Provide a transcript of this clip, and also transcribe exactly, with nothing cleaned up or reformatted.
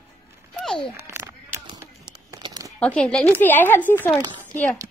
Hey. Okay, let me see. I have scissors here.